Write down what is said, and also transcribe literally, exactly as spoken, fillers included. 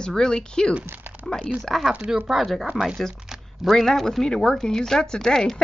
Really cute. I might use, I have to do a project. I might just bring that with me to work and use that today.